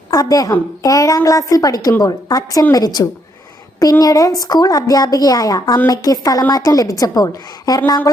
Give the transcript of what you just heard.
അദ്ദേഹം 7ാം ക്ലാസ്സിൽ പഠിക്കുമ്പോൾ അച്ഛൻ മരിച്ചു. പിന്നീട് സ്കൂൾ അധ്യാപികയായ അമ്മയ്ക്ക് സ്ഥലമാറ്റം ലഭിച്ചപ്പോൾ എറണാകുളം.